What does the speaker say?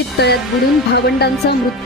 तळ्यात बुडून भावंडांचा मृत्यू.